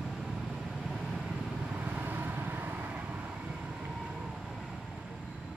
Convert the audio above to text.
(no speech)